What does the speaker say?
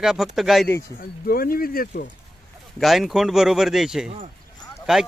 का फक्त गाय द्यायची? दोन्ही बी देतो. गायन खोंड बरोबर द्यायचे. काय?